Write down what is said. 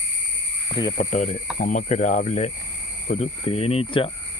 പ്രിയപ്പെട്ടവരെ, നമുക്ക് രാവിലെ ഒരു തേനീച്ച